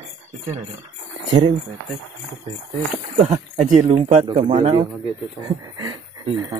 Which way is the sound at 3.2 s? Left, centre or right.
Right.